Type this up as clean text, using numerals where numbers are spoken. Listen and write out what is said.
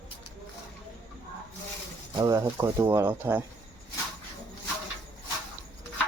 હવે હરખો ધુવાળો થાય.